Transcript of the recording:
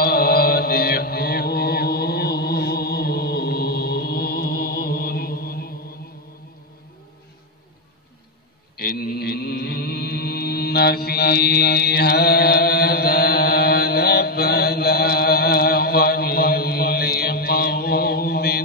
إن في هذا لبلاغا لقوم.